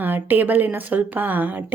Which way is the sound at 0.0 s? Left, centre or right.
Right.